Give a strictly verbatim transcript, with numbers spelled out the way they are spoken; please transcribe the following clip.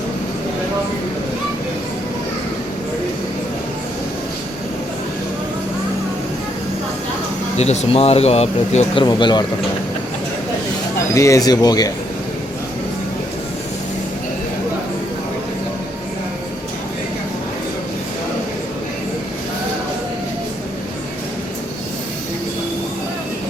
దీంట్లో సుమారుగా ప్రతి ఒక్కరు మొబైల్ వాడుతున్నారు. ఇది ఏసీ బోగే.